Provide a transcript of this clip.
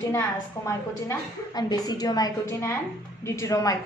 Ascomycotina and Basidiomycotina and Deuteromycotina.